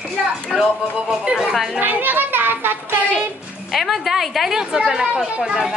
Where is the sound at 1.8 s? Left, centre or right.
Right.